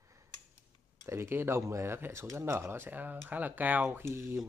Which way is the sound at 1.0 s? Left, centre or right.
Right.